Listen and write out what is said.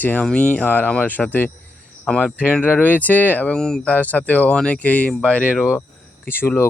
আমি আর আমার সাথে আমার ফ্রেন্ডরা রয়েছে এবং তার সাথে অনেকেই বাইরেরও কিছু লোক।